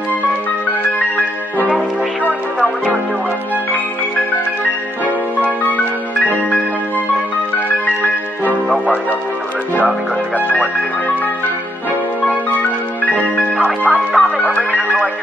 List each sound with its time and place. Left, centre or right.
13.0 s music: left